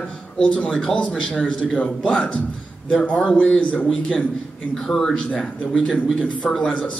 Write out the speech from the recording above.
Ultimately calls missionaries to go, but there are ways that we can encourage that, that we can fertilize that.